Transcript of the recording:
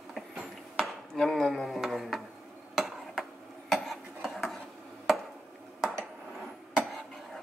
Nham nham nham nham.